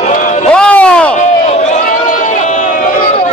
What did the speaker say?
Oh!